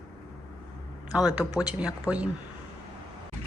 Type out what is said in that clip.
Але то потім як поїм.